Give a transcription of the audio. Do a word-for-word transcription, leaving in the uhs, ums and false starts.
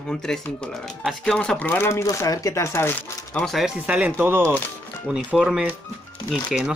Un tres cinco, la verdad. Así que vamos a probarlo, amigos, a ver qué tal sabe. Vamos a ver si salen todos uniformes y que no.